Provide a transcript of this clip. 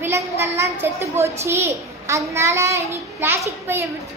விலங்குகள்லாம் செத்து போச்சு. அதனால இனி பிளாஸ்டிக் பையை.